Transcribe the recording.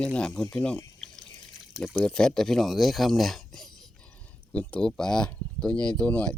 ในน้ำพุ้นพี่น้อง เดี๋ยวเปิดแฟลชแต่พี่น้องเอ้ย ค่ำแล้ว พุ้นโตปลา ตัวใหญ่ตัวน้อย